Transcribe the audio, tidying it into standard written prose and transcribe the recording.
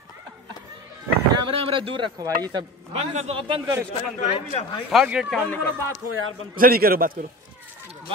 Camera हमरा दूर रखो भाई, ये सब बंद कर दो, बंद करो इसको, बंद करो। थर्ड ग्रेड काम नहीं करो, बात हो यार, बंद करो। चलिए करो, बात करो।